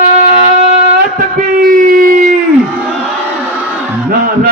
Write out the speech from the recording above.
তাকবীর।